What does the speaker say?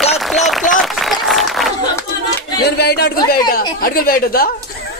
Clap clap clap. నేను బయట అడుగులు బయట అడుగులు బయట.